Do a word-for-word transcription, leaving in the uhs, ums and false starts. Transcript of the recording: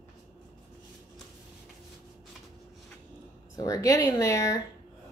So we're getting there.